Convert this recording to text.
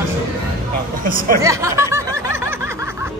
Sorry.